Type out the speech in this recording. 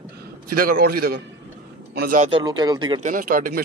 सीधा कर और सीधा कर। वरना ज़्यादातर लोग क्या गलती करते हैं ना, स्टार्टिंग में।